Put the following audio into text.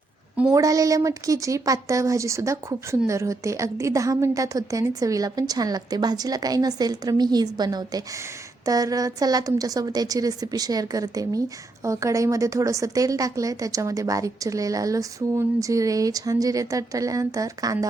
मोड आलेल्या मटकीची पातळ भाजीसुद्धा खूप सुंदर होते. अगदी 10 मिनटात होते आणि चवीला पण छान लागते. भाजीला काही नसेल तर मी हीच बनवते. तर चला, तुमच्यासोबत याची रेसिपी शेअर करते मी. कढईमध्ये थोडंसं तेल टाकलं आहे, त्याच्यामध्ये बारीक चिरलेला लसूण, जिरे, छान जिरे तडतडल्यानंतर कांदा.